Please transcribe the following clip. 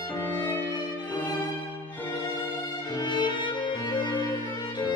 (no speech)